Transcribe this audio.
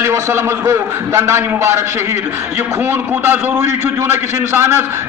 علیہ وسلمس گوٚو دندانہِ مبارک شہید۔ یہِ خوٗن کوٗتاہ ضروٗری چھُ دیُن أکِس اِنسانس۔